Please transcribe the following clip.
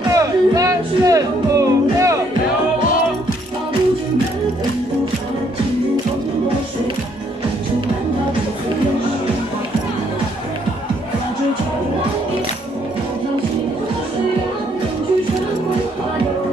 2、3、4、5、6。